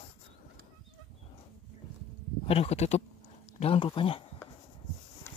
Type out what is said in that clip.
Aduh, ketutup daun rupanya.